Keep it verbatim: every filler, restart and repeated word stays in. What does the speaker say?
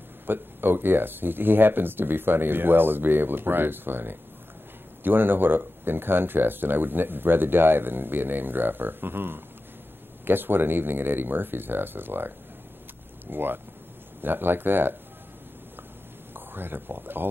But, oh, yes, he, he happens to be funny as Yes. well as being able to produce Right. funny. Do you want to know what, a, in contrast, and I would rather die than be a name dropper. Mm-hmm. Guess what an evening at Eddie Murphy's house is like? What? Not like that. Incredible. All